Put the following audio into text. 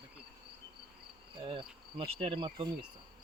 На 4 маткомісця.